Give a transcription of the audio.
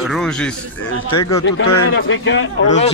Rungis tego tutaj.